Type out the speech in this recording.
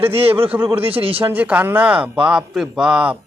দিয়ে এবড়ো খেবড়ো করে দিয়েছে। ঈশান যে কান্না, বাপ রে বাপ।